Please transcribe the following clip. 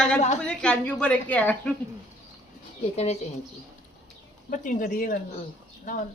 กันผู้จัดการอยู่บ่ได้แก่ เฮ็ดจั่งใด๋สิให้กิน บ่จริงก็ดีกัน เรา